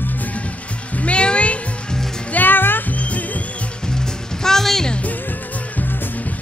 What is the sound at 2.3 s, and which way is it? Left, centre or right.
Music, left.